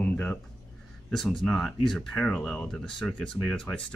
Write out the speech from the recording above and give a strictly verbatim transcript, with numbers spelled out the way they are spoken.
Up. This one's not. These are parallel to the circuit, so maybe that's why it's still.